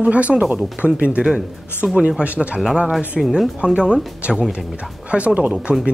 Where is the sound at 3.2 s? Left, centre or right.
Centre.